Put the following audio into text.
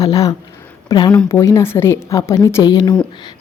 అలా ప్రాణం పోయినా సరే ఆ పని చెయ్యను.